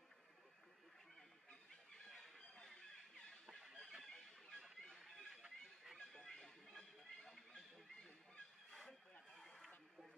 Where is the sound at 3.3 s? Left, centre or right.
Centre.